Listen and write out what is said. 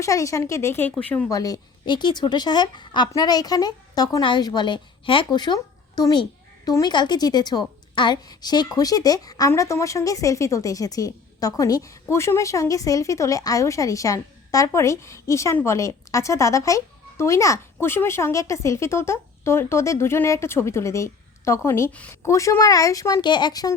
আর ঈশানকে দেখে কুসুম বলে, এ কি ছোট সাহেব, আপনারা এখানে? তখন আয়ুষ বলে, হ্যাঁ কুসুম, তুমি তুমি কালকে জিতেছো, আর সেই খুশিতে আমরা তোমার সঙ্গে সেলফি তুলতে এসেছি। তখনই কুসুমের সঙ্গে সেলফি তোলে আয়ুষ আর ঈশান। তারপরেই ঈশান বলে, আচ্ছা দাদা ভাই, তুই না কুসুমের সঙ্গে একটা সেলফি তুলতো, তোদের দুজনের একটা ছবি তুলে দেই। তখনই কুসুম আর আয়ুষ্মানকে একসঙ্গে।